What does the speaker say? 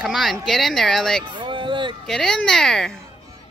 Come on, get in there, Alex. Go, Alex. Get in there.